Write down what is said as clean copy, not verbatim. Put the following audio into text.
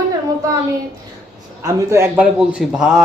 বোনের মতো আমি। আমি তো একবারে বলছি ভাই।